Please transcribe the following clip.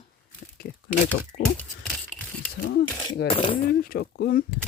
이렇게 끊어줬고, 그래서 이거를 조금.